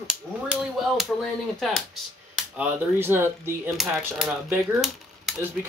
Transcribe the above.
Really well for landing attacks. The reason that the impacts are not bigger is because